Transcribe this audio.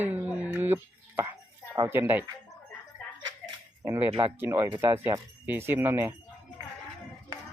บ ปะ เอาจนได้ เห็นเลิศลักกินอ้อยเป็นตาแซ่บ พี่ซิมนำแหน่